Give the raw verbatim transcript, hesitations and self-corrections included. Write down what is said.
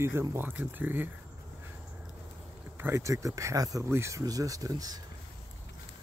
See them walking through here? They probably took the path of least resistance.